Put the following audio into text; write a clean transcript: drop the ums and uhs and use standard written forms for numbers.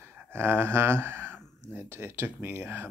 Uh-huh. It took me